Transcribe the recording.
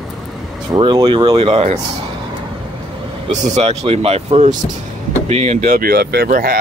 It's really, really nice. This is actually my first BMW I've ever had.